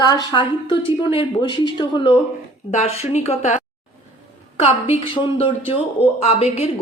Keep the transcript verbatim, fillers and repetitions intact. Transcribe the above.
তার সাহিত্য জীবনের বৈশিষ্ট্য হল দার্শনিকতা, কাব্যিক সৌন্দর্য ও আবেগের।